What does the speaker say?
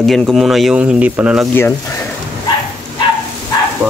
Lagyan ko muna yung hindi pa nalagyan.